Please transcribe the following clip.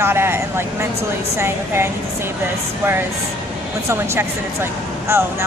At and like mentally saying, okay, I need to save this. Whereas when someone checks it, it's like, oh, now.